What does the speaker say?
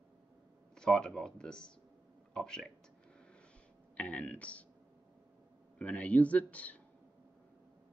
thought about this object. And when I use it,